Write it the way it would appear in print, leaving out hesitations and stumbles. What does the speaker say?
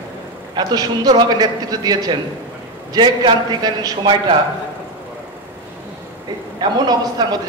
এত সুন্দরভাবে নেতৃত্ব দিয়েছেন যে ক্রান্তিকালীন সময়টা এমন অবস্থার মধ্যে।